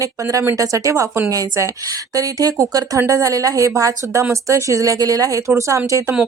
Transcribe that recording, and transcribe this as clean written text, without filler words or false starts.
एक 15 मिनिटासाठी वाफून घ्यायचा आहे. तर इथे कुकर थंड झालेला आहे, भातसुद्धा मस्त शिजला गेलेला आहे. थोडंसं आमच्या इथं.